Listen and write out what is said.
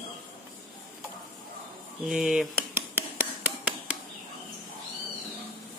ये।